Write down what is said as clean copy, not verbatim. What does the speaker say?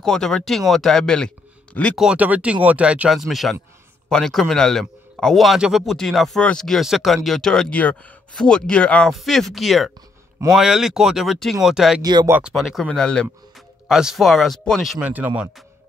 Out everything out of your belly. Lick out everything out of your transmission. For the criminal them. I want you to put in a first gear, second gear, third gear, fourth gear, and fifth gear. More you lick out everything out of your gearbox for the criminal them. As far as punishment, you know, man.